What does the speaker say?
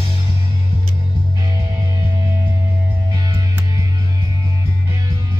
(no speech)